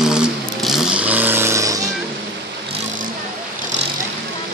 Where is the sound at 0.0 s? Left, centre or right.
Centre.